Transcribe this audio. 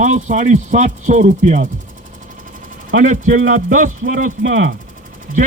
ભાવ 750 રૂપિયા છે અને છેલ્લા 10 વર્ષમાં જે